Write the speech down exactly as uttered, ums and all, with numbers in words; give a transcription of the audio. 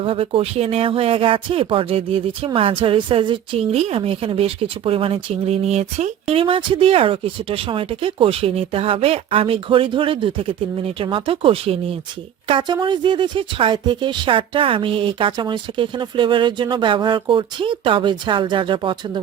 ভালোভাবে কষিয়ে নেওয়া হয়ে গেছে। এ পর্যায়ে দিয়ে দিচ্ছি মাঝারি সাইজের চিংড়ি। আমি এখানে বেশ কিছু পরিমাণে চিংড়ি নিয়েছি। চিংড়ি মাছ দিয়ে আরো কিছুটা সময়টাকে কষিয়ে নিতে হবে। আমি ঘড়ি ধরে দু থেকে তিন মিনিটের মতো কষিয়ে নিয়েছি। কাঁচামরিচ দিয়ে দিচ্ছি ছয় থেকে সাতটা। আমি এই কাঁচামরিচটাকে এখানে ফ্লেভারের জন্য ব্যবহার করছি, তবে ঝাল যার যা পছন্দ।